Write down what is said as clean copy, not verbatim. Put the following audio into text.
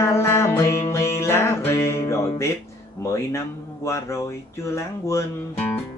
La mi mi lá rê. Rồi tiếp 10 năm qua rồi chưa lãng quên.